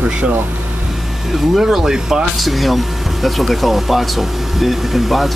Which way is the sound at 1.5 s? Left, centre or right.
Centre.